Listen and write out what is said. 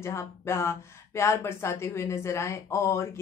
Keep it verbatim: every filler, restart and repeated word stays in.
जहां प्यार बरसाते हुए नजर आए और।